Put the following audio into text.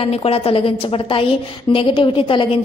అన్ని కూడా తొలగించబడతాయి. నెగటివిటీ.